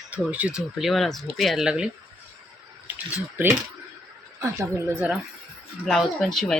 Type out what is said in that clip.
थोडीशी झोपली, मला झोप यायला लागली, झोपले. आता बोललो जरा ब्लाऊज पण शिवाय.